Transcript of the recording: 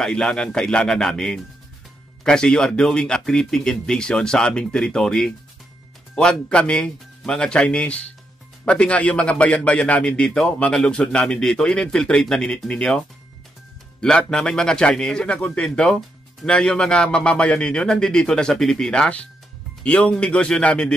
Kailangan namin. Kasi you are doing a creeping invasion sa aming territory. Huwag kami, mga Chinese. Pati nga yung mga bayan-bayan namin dito, mga lungsod namin dito, in-infiltrate na ninyo. Lahat na may mga Chinese na kontento na yung mga mamamayan ninyo nandito na sa Pilipinas. Yung negosyo namin.